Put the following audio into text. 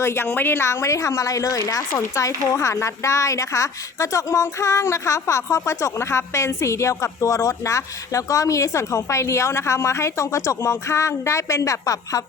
ยังไม่ได้ล้างไม่ได้ทำอะไรเลยนะ สนใจโทรหานัดได้นะคะ กระจกมองข้างนะคะ ฝาครอบกระจกนะคะ เป็นสีเดียวกับตัวรถนะ แล้วก็มีในส่วนของไฟเลี้ยวนะคะ มาให้ตรงกระจกมองข้างได้เป็นแบบปรับพับ